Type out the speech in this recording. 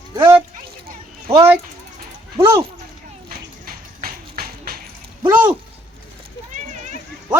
Red, white, blue, blue.